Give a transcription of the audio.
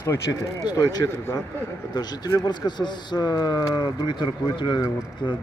104. 104, да. Държите ли връзка с другите ръководители от